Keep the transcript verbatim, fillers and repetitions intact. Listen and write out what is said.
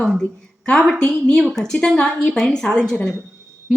ఉంది. కాబట్టి నీవు ఖచ్చితంగా ఈ పనిని సాధించగలవు.